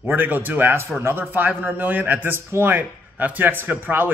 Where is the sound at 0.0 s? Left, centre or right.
Right.